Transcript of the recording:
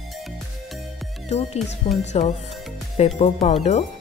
2 teaspoons of pepper powder.